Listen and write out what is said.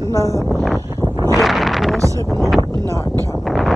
Na jednu posebnu nakanu.